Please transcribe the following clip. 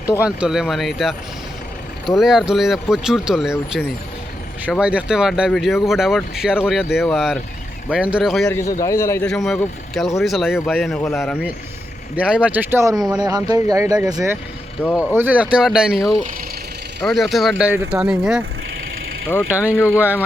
কতখান তলে, মানে এটা তলে আর তলে, এটা প্রচুর তলে, বুঝছো নি? সবাই দেখতে পাররায়, ভিডিওগু ফটাফট শেয়ার করিয়া দেও। আর ভাইয়াইন্তরে কইয়ার কিছু গাড়ি চালাইতে সময় খুব খেয়াল করি চালাইও ভাইয়াইন অকল। আর আমি দেখাইবার চেষ্টা করমু, মানে এখান থাকি গাড়িটা গেছে। তো ওই যে দেখতে পাররায় নি, ও দেখতে পাররায় এটা টার্নিং, হ্যাঁ, ও টার্নিং ও।